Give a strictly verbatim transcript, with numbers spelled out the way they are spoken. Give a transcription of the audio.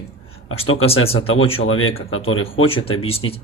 А что касается того человека, который хочет объяснить.